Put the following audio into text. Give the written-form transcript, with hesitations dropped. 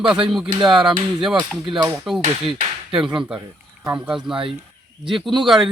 বাঁচাইমু কিলা আর আমি নিজে বাঁচমু কিলা, ওটাও বেশি টেনশন থাকে। কাম কাজ নাই, যে কোনো গাড়ি।